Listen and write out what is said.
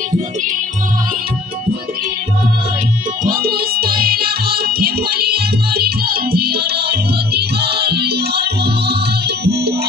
জ্যোতিৰ্ময়, জ্যোতিৰ্ময়। অসুস্থ এলাহক এফলীয়া কৰি য'ত জীৱনৰ গতি হয় কৰ্মময়।